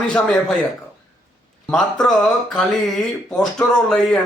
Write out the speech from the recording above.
સામે એફઆઈઆર કરો. માત્ર ખાલી પોસ્ટરો લઈ.